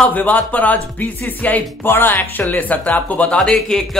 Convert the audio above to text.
विवाद पर आज बीसीसीआई बड़ा एक्शन ले सकता है। आपको बता दें कि एक